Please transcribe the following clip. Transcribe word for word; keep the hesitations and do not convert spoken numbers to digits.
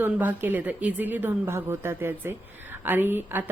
दोन भाग केले तर इझिली दोन भाग होतात याचे. आणि आता.